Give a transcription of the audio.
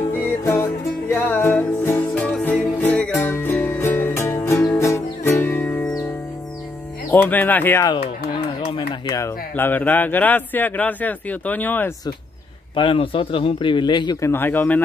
Y a sus integrantes. Homenajeado, homenajeado. La verdad, gracias, gracias, tío Toño. Es para nosotros un privilegio que nos haya homenajeado.